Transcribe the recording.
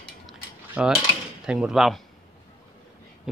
Đấy, thành một vòng.